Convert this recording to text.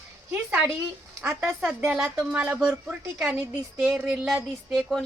ही साडी आता सध्याला तुम्हाला भरपूर ठिकाणी दिसते, रीलला दिसते, कोण.